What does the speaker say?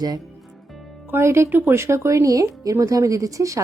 যায়। কড়াইটা একটু পরিষ্কার করে নিয়ে এর মধ্যে আমি দিয়ে দিচ্ছি।